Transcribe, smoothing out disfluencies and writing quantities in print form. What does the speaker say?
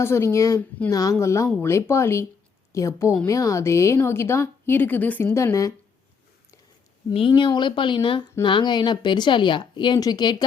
சொல்றீங்க? நாங்கெல்லாம் உழைப்பாளி, எப்பவுமே அதே நோக்கி தான் இருக்குது சிந்தனை. நீங்கள் உழைப்பாளின்னா நாங்கள் என்ன பெருசாலியா என்று கேட்க.